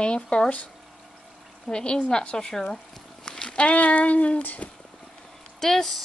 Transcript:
Of course. But he's not so sure. And this